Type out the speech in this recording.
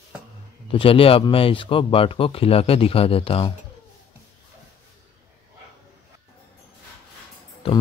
तो चलिए अब मैं इसको बर्ड को खिला के दिखा देता हूँ। तो।